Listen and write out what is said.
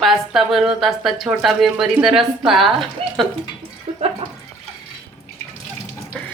Pasta बनवत असता छोटा मेंबर इधर असता.